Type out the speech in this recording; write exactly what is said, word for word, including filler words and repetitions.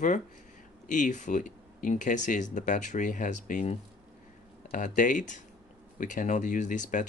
If in cases the battery has been uh, dead, we cannot use this battery.